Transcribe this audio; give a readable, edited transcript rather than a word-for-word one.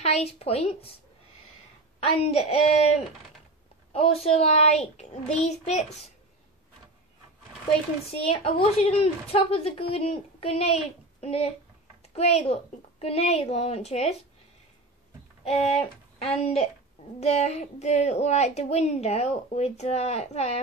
Highest points, and also like these bits where you can see it. I've also done the top of the grenade launchers, and the window with the.